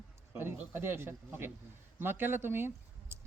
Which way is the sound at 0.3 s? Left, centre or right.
Right.